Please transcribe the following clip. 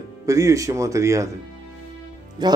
பெரிய விஷயமா தெரியாது.